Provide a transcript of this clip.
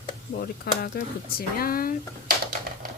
머리카락을 붙이면.